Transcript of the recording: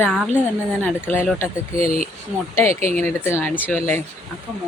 രാവിലെ തന്നെ ഞാൻ അടുക്കളയിലോട്ടൊക്കെ കയറി മുട്ടയൊക്കെ ഇങ്ങനെ എടുത്ത് കാണിച്ചു അല്ലേ. അപ്പോൾ.